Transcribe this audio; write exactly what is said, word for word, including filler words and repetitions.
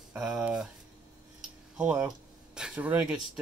Uh, hello. So we're gonna get